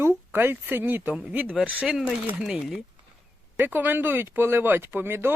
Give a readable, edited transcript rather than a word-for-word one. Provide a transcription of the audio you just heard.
Кальцинітом від вершинної гнилі. Рекомендують поливати помідори.